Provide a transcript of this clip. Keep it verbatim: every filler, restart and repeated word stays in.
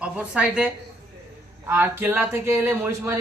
অপর সাইডে। আর কেল্লা থেকে এলে মহিষমারি।